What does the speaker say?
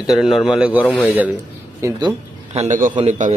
ভিতরে নর্মালে গরম হয়ে যাবে, কিন্তু ঠান্ডা কখনোই পাবে।